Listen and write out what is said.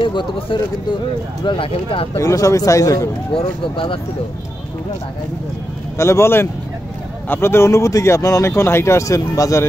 গত বছর কিন্তু পুরো ঢাকার ভিতরে এগুলো সবই সাইজ এগুলো। বড় বাজার ছিল পুরো ঢাকার ভিতরে। তাহলে বলেন আপনাদের অনুভূতি কি? আপনারা অনেকক্ষণ হাইটে আসছেন বাজারে।